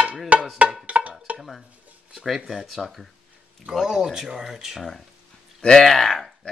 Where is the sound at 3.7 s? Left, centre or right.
Centre.